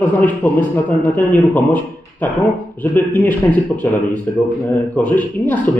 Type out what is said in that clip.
Znaleźć pomysł na tę nieruchomość taką, żeby i mieszkańcy Podczela mieli z tego korzyść, i miasto.